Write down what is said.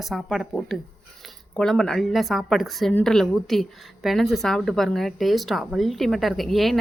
சாப்பாடை போட்டு குழம்ப நல்லா சாப்பாடுக்கு சென்டரில் ஊற்றி பிணைஞ்சு சாப்பிட்டு பாருங்கள், டேஸ்ட்டாக அல்டிமேட்டாக இருக்கும். ஏன்னா.